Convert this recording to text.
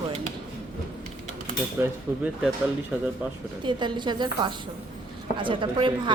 এটা প্রাইস পড়বে 43,500 টাকা। 43,500। আচ্ছা, তারপরে।